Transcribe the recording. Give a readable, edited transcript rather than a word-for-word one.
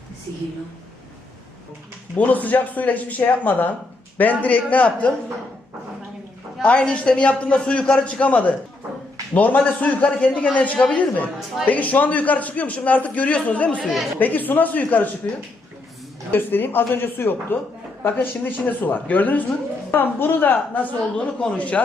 Sihirli. Bunu sıcak suyla hiçbir şey yapmadan ben direkt ne yaptım? Aynı işlemi yaptığımda su yukarı çıkamadı. Normalde su yukarı kendi kendine çıkabilir mi? Peki şu anda yukarı çıkıyor mu? Şimdi artık görüyorsunuz değil mi suyu? Peki su nasıl yukarı çıkıyor? Göstereyim. Az önce su yoktu. Bakın şimdi içinde su var. Gördünüz mü? Tamam, bunu da nasıl olduğunu konuşacağız.